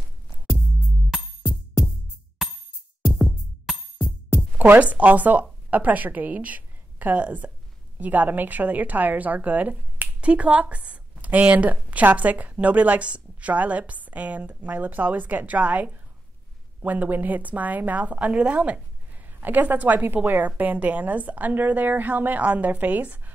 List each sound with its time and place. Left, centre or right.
4.7 s a woman's voice: right
19.2 s a woman's voice: right